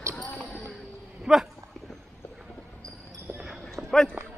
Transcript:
Keeper. One.